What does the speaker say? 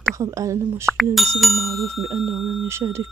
المنتخب أعلن مشكلة بسبب معروف بأنه لن يشارك.